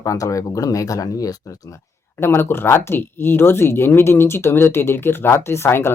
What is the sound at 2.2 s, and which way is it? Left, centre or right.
Speech, left.